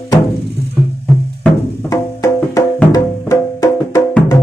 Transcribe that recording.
(no speech)